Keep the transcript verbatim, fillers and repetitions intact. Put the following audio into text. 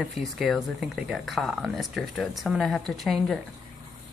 A few scales, I think they got caught on this driftwood, so I'm gonna have to change it.